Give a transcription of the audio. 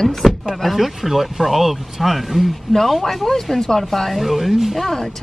Whatever. I feel like for all of the time. No, I've always been Spotify. Really? Yeah.